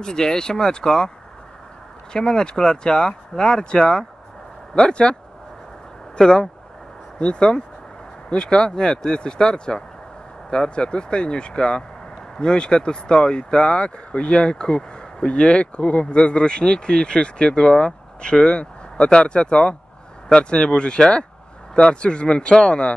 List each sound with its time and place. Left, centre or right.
0.0 s speech: centre
2.1 s speech: centre
6.1 s speech: centre